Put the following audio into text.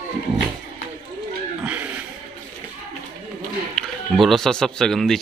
भरोसा सबसे गंदी।